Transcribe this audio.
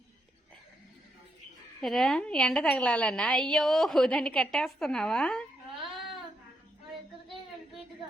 రా, ఎండ తగలాలన్నా? అయ్యో, దాన్ని కట్టేస్తున్నావా? ఎక్కడికైనా.